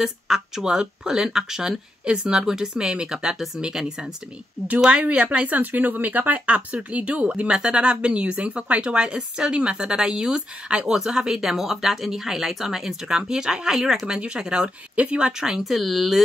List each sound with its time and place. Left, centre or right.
0.0 s speech: centre; by 5.6 s right
5.6 s speech: right; by 14.0 s centre
14.0 s speech: centre
15.6 s speech: centre